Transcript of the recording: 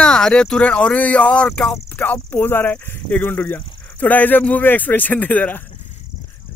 अरे तुरंत, अरे यार क्या क्या पोज आ रहा है। एक मिनट रुक जा, थोड़ा ऐसे मुंह पे एक्सप्रेशन दे जरा।